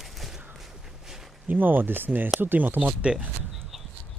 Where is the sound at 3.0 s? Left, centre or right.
Right.